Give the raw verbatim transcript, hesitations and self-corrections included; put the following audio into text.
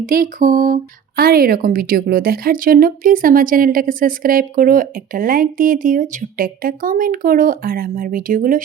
দেখো। আর এরকম ভিডিওগুলো দেখার জন্য প্লিজ আমার চ্যানেলটাকে সাবস্ক্রাইব করো, একটা লাইক দিয়ে দিও, ছোট্ট একটা কমেন্ট করো, আর আমার ভিডিওগুলো।